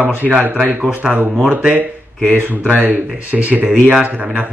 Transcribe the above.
Vamos a ir al Trail Costa do Morte, que es un trail de 6-7 días, que también hace